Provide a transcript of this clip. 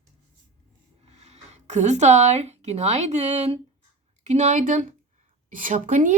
Kızlar, günaydın. Günaydın. Şapka niye